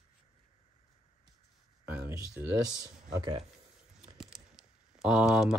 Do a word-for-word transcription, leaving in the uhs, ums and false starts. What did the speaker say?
All right, let me just do this. Okay. Um,